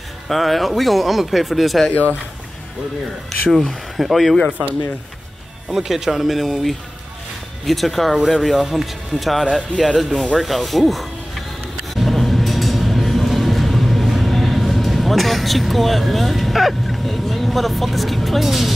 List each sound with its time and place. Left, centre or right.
0.3 s speech: centre
3.3 s speech: centre
4.5 s speech: right
5.7 s speech: centre
11.9 s a sound: centre